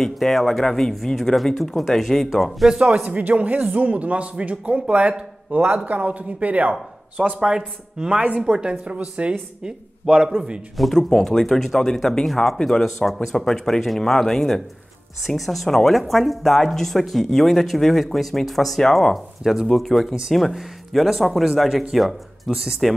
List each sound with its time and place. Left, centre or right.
0.0 s speech: centre
2.7 s speech: right
7.2 s speech: centre
10.8 s speech: centre
12.8 s speech: centre
19.4 s speech: centre
19.7 s speech: centre